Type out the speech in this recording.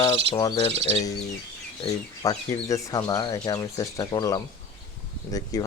তোমাদের এই পাখির যে ছানা, একে আমি চেষ্টা করলাম যে কীভাবে।